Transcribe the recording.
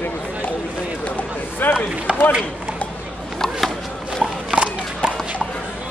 7-20.